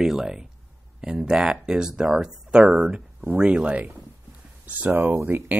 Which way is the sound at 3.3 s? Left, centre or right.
Right.